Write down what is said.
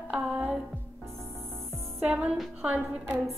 700.